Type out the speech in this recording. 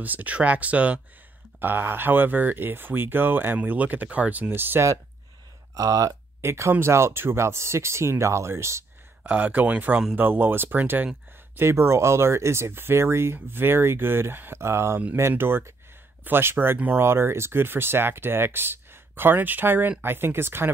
Atraxa. However, if we go and we look at the cards in this set, it comes out to about $16, going from the lowest printing. Faeburrow Elder is a very, very good mana dork. Fleshbag Marauder is good for sack decks. Carnage Tyrant, I think, is kind of